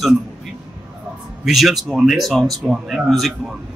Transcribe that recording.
Movie visuals బాగున్నాయి, songs బాగున్నాయి, music బాగుంది.